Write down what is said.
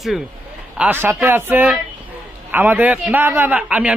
আর সাথে আছে আমাদের, না না না, আমি।